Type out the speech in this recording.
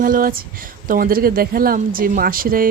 ভালো আছি। তোমাদেরকে দেখালাম যে মাসিরা।